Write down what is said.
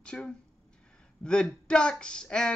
2. The Ducks and